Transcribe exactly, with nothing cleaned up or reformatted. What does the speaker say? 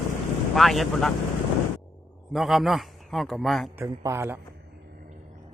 ป่าเห็ดพุ่นละ เนาะครับเนาะเฮาก็มาถึงป่าแล้ว